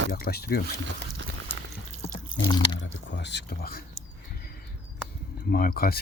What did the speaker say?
Yaklaştırıyorum şimdi. 10 numara bir kuvars çıktı bak. Mavi.